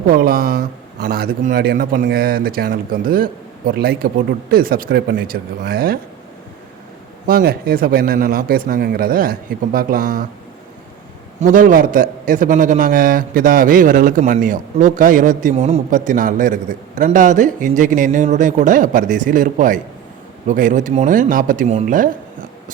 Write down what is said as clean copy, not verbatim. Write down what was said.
போகலாம். ஆனால் அதுக்கு முன்னாடி என்ன பண்ணுங்கள், இந்த சேனலுக்கு வந்து ஒரு லைக்கை போட்டுவிட்டு சப்ஸ்கிரைப் பண்ணி வச்சுருக்கோங்க. வாங்க, ஏசப்பா என்னென்னலாம் பேசுனாங்கங்கிறத இப்போ பார்க்கலாம். முதல் வார்த்தை ஏசப்பா என்ன சொன்னாங்க? பிதாவே இவர்களுக்கு மன்னியும். லூக்கா 23:34 இருக்குது. ரெண்டாவது, இன்றைக்கு நீ என்னுடைய கூட பரதீசில் இருப்பாய். லூக்கா 23:43.